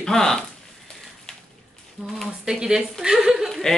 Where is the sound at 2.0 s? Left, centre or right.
Centre.